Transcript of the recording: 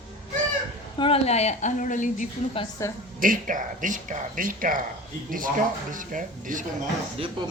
ನೋಡಲ್ಲಿ, ನೋಡಲ್ಲಿ ದೀಪನು ಕಾಣಿಸ್ತಾರೆ. ಡಿಸ್ಕ ಡಿಸ್ಕ ಡಿಸ್ಕ ಡಿಸ್ಕ ಡಿಸ್ಕ ಡಿಸ್ಕ. ದೀಪ.